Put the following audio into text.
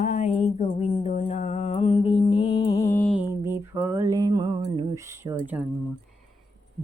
গোবিন্দ নাম বিনে বিফলে মনুষ্য জন্ম।